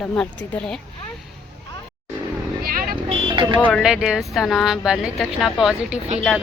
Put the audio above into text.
ಮಾಡ್ತಿದ್ದಾರೆ. ತುಂಬ ಒಳ್ಳೆ ದೇವಸ್ಥಾನ. ಬಂದಿದ ತಕ್ಷಣ ಪಾಸಿಟಿವ್ ಫೀಲ್ ಆಗುತ್ತೆ.